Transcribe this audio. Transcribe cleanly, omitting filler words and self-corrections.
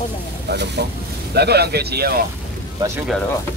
来两包，来个人给钱的无？来收起来就好。